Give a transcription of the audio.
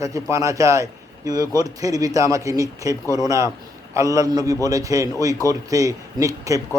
কাছে পানা চায় যে ওই গর্তের ভিতরে আমাকে নিক্ষেপ করো না। আল্লাহর নবী বলেছেন ওই গর্তে নিক্ষেপ।